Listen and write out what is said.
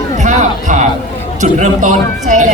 ถ้าผ่านจุดเริ่มต้น ใช่